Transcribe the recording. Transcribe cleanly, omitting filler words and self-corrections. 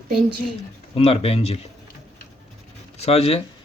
Bencil. Bunlar bencil. Sadece.